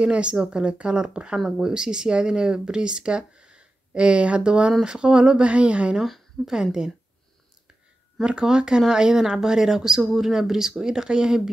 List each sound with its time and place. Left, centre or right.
0.0 s speech: right
6.4 s speech: centre
8.2 s speech: right